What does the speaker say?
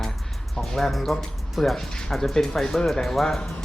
ของแรมก็เปลือกอาจจะเป็นไฟเบอร์แต่ว่า